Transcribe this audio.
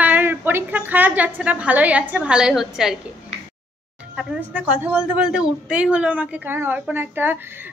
আর পরীক্ষা খারাপ যাচ্ছে না, ভালোই যাচ্ছে, ভালোই হচ্ছে আর কি। আপনাদের সাথে কথা বলতে বলতে উঠতেই হলো আমাকে, কারণ অর্পণ একটা